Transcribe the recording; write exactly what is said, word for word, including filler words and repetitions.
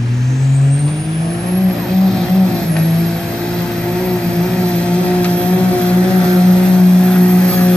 (no speech)